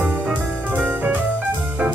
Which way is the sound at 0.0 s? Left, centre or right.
Right.